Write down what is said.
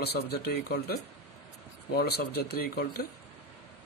Modulus of Z2 equal to modulus of Z3 equal to.